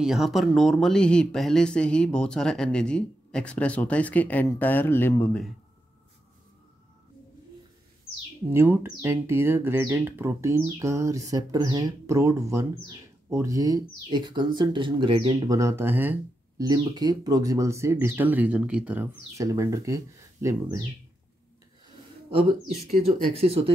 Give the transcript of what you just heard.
यहाँ पर नॉर्मली ही पहले से ही बहुत सारा NAG express होता है इसके एंटायर लिम्ब में। न्यूट anterior gradient protein का रिसेप्टर है प्रोड 1 और ये एक कंसंट्रेशन ग्रेडियंट बनाता है लिम्ब के प्रोक्सिमल से डिस्टल रीजन की तरफ सैलेमेंडर के लिम्ब में। अब इसके जो एक्सिस होते हैं।